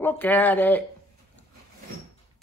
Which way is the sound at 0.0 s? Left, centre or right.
Centre.